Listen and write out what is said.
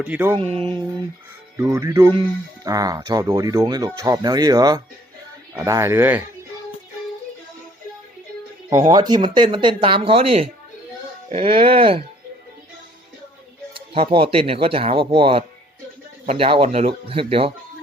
ดีดง โดดีดง ชอบโดดีดงนี่ลูกชอบแนวนี้เหรอ ได้เลย อ๋อที่มันเต้นมันเต้นตามเขานี่ เออ ถ้าพ่อเต้นเนี่ยก็จะหาว่าพ่อ ปัญญาอ่อนนะลูก เดี๋ยว